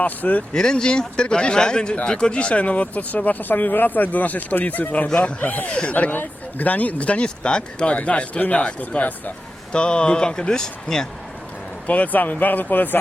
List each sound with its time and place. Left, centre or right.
0.0 s speech: left
0.5 s a man's voice: centre; by 9.3 s left
9.7 s a man's voice: centre
11.9 s speech: left